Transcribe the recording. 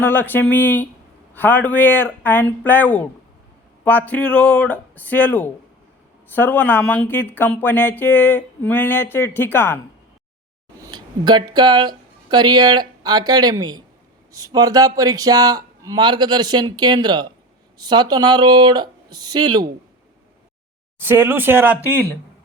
Dhanlaxmi hardware and plywood, Pathri road, Selu. सर्व नामांकित कंपन्याचे मिळण्याचे ठिकाण. गटकळ करिअर अकॅडमी, स्पर्धा परीक्षा मार्गदर्शन केंद्र, सातोना रोड, सेलू. सेलू शहरातील.